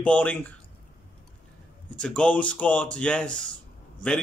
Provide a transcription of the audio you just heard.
Boring. It's a goal scored, yes. Very.